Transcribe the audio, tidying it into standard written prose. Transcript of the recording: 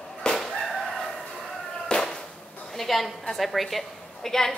And again, as I break it, again,